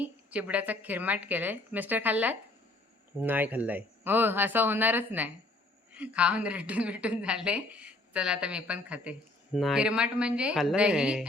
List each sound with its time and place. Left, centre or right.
0.0 s a woman's voice: centre